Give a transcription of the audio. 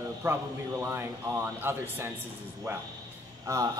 Probably relying on other senses as well.